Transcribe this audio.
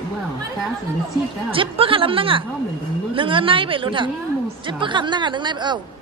जेबो खालामनाङा, नोङो नायबायल' था, जेबो खालामनाङा, नों नायबाय। औ।